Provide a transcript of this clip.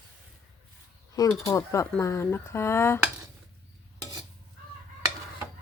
แห้งพอประมาณนะคะ